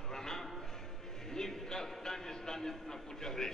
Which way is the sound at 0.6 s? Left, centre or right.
Centre.